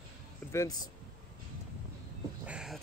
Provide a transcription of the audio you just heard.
But Vince,